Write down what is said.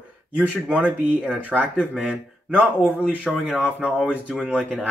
You should want to be an attractive man, not overly showing it off, not always doing like an